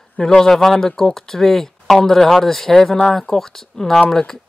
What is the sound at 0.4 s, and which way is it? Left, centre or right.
Speech, centre.